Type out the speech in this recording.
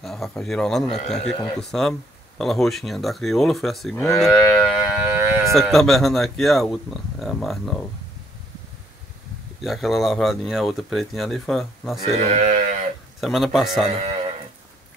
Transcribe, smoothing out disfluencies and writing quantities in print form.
A vaca girolanda, né, que tem aqui, como tu sabe. Aquela roxinha da crioula foi a segunda. Essa que tá berrando aqui é a última, é a mais nova. E aquela lavradinha, a outra pretinha ali, foi, nasceram semana passada.